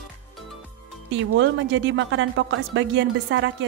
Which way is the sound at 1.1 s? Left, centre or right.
Right.